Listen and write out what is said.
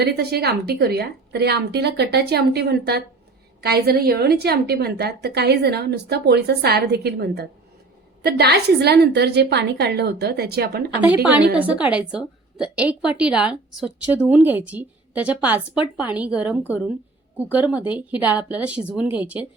तरी तशी एक आमटी करूया. तर या आमटीला कटाची आमटी म्हणतात, काही जण येळवणीची आमटी म्हणतात, तर काही जण नुसता पोळीचा सार देखील म्हणतात. तर डाळ शिजल्यानंतर जे पाणी काढलं होतं त्याची आपण आता हे पाणी कसं काढायचं, तर एक वाटी डाळ स्वच्छ धुवून घ्यायची, त्याच्या 5 पट पाणी गरम करून कुकरमध्ये ही डाळ आपल्याला शिजवून घ्यायची.